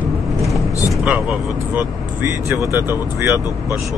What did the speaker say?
Справа, вот видите, вот это вот виадук пошел.